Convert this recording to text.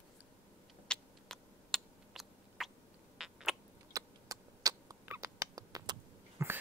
(no speech)